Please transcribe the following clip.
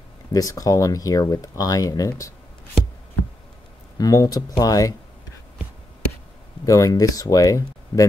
this column here with I in it. Multiply going this way, then.